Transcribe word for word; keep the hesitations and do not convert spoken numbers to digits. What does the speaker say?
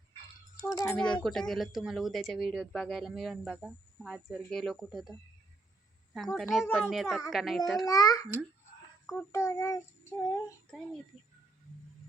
आम्ही जर कुठं गेलो तर तुम्हाला उद्याच्या व्हिडिओत बघायला मिळेल बघा. आज जर गेलो कुठं तर सांगता नाही येत, पण नेतात का नाही तर. हं? कुठं जायचं? काय माहिती.